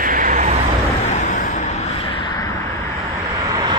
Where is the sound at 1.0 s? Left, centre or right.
Left.